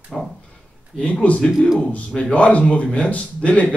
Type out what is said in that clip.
Não? E, inclusive, os melhores movimentos